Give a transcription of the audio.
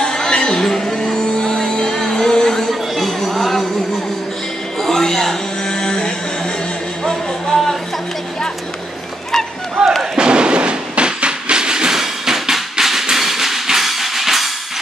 Haleluya.